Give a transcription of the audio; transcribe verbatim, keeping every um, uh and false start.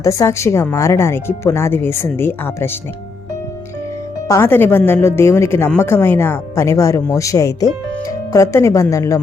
హతసాక్షిగా మారడానికి పునాది వేసింది ఆ ప్రశ్నే. పాత నిబంధనలో దేవునికి నమ్మకమైన పనివారు మోషే అయితే, క్రొత్త నిబంధనలో.